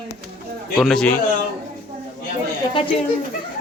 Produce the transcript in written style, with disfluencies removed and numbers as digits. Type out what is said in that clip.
कोणाची?